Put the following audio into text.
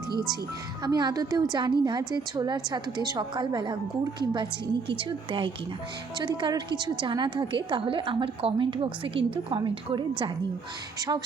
দিয়েছি। আমি আদতেও জানি না যে ছোলার ছাতুতে সকালবেলা গুড় কিংবা চিনি কিছু দেয় কিনা। যদি কারোর কিছু জানা থাকে তাহলে আমার কমেন্ট বক্সে কিন্তু কমেন্ট করে জানিও। সব।